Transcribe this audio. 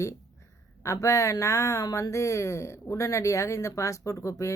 அப்போ நான் வந்து உடனடியாக இந்த பாஸ்போர்ட் கோப்பையை.